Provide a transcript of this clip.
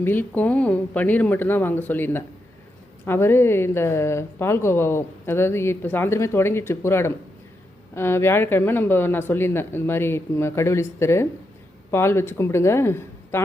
மில்க்கும் பன்னீரும் மட்டும்தான் வாங்க சொல்லியிருந்தேன். அவர் இந்த பால்கோவாவும், அதாவது இப்போ சாயந்தரமே தொடங்கிடுச்சு பூராடம். வியாழக்கிழமை நான் சொல்லியிருந்தேன், இந்த மாதிரி கடுவெளி சித்தர் பால் வச்சு கும்பிடுங்க.